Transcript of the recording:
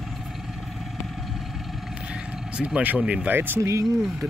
Sieht man schon den Weizen liegen. Das